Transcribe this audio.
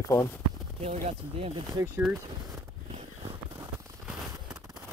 Fun. Taylor got some damn good pictures.